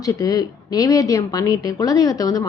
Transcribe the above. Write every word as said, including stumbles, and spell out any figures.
வச்சுட்டு நெய்வேத்தியம் பண்ணிட்டு குலதெய்வத்தை வந்து.